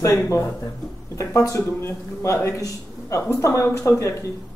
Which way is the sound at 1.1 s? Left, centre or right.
Left.